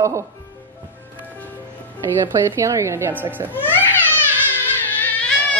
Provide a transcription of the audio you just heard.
Are you going to play the piano or are you going to dance next to?